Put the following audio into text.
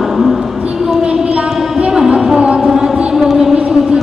ทีมโรงเรียนกีฬากรุงเทพมหานครชนะทีมโรงเรียนวิชูทิศ